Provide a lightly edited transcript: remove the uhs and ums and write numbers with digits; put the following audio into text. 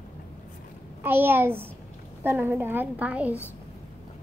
Ayaz. Don't know who the heck that is.